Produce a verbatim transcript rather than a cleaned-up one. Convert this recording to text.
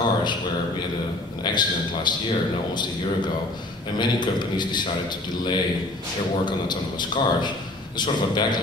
Cars, where we had a, an accident last year, now almost a year ago, and many companies decided to delay their work on autonomous cars. There's sort of a backlash.